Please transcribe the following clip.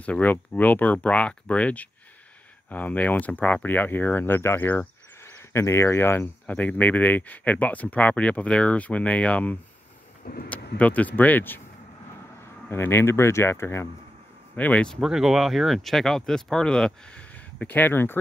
The Wilbur Brock Bridge. They owned some property out here and lived out here in the area, and I think maybe they had bought some property up of theirs when they built this bridge, and they named the bridge after him. Anyways, we're gonna go out here and check out this part of the Cadron Creek.